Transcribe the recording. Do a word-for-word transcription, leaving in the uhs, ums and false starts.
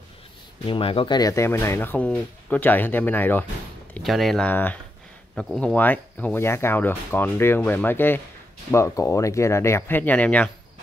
Nhưng mà có cái đè tem bên này nó không có chảy hơn tem bên này rồi, thì cho nên là nó cũng không ấy, không có giá cao được. Còn riêng về mấy cái bợ cổ này kia là đẹp hết nha anh em nha.